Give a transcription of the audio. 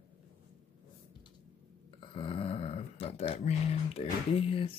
Not that rim. There it is.